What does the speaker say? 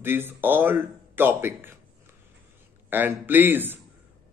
These all topic, and please.